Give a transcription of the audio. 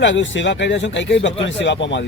લાગ્યું, સેવા કરી રહ્યા છો? કઈ કઈ ભક્તોની સેવા આપવામાં આવી?